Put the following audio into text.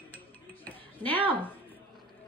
Now.